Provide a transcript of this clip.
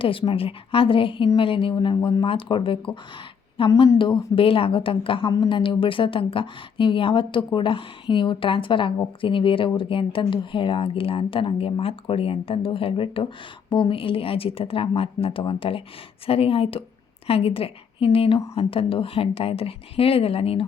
ಯಜಮಾನ್ರೆ, ಆದರೆ ಇನ್ಮೇಲೆ ನೀವು ನನಗೊಂದು ಮಾತು ಕೊಡಬೇಕು. ಅಮ್ಮಂದು ಬೇಲಾಗೋ ತನಕ, ಅಮ್ಮನ್ನ ನೀವು ಬಿಡಿಸೋ ತನಕ ನೀವು ಯಾವತ್ತೂ ಕೂಡ ನೀವು ಟ್ರಾನ್ಸ್ಫರ್ ಆಗಿ ಹೋಗ್ತೀನಿ ಬೇರೆ ಊರಿಗೆ ಅಂತಂದು ಹೇಳೋ ಹಾಗಿಲ್ಲ ಅಂತ ನನಗೆ ಮಾತು ಕೊಡಿ ಅಂತಂದು ಹೇಳಿಬಿಟ್ಟು ಭೂಮಿ ಇಲ್ಲಿ ಅಜಿತ್ ಹತ್ರ ಮಾತನ್ನ ತೊಗೊತಾಳೆ. ಸರಿ ಆಯಿತು, ಹಾಗಿದ್ದರೆ ಇನ್ನೇನು ಅಂತಂದು ಹೇಳ್ತಾಯಿದ್ರೆ, ಹೇಳಿದಲ್ಲ ನೀನು.